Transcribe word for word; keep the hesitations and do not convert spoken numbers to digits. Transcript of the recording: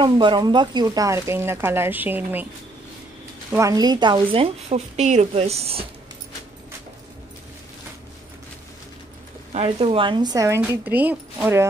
ரொம்ப ரொம்ப க்யூட்டாக இருக்குது இந்த colour ஷேடுமே. Only thousand fifty rupees. அடுத்து one seventy three ஒரு.